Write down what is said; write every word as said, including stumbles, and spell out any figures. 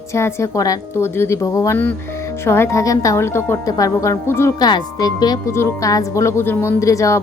ইচ্ছা আছে করার, তো যদি ভগবান সহায় থাকেন তাহলে তো করতে পারবো, কারণ পুজোর কাজ দেখবে, পুজোর কাজ বলো, পুজোর মন্দিরে যাওয়া।